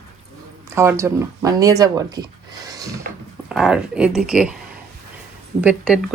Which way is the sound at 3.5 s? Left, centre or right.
Centre.